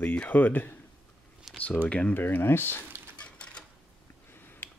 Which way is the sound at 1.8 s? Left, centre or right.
Left.